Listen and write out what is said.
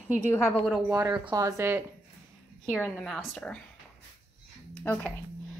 You do have a little water closet here in the master. Okay.